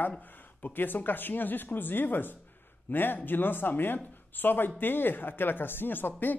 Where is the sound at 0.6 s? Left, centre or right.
Left.